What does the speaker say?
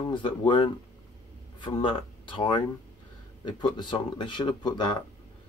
Songs that weren't from that time. They put the song, they should have put that.